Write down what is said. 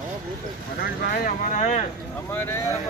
मनोज भाई हमारा है। हमारे।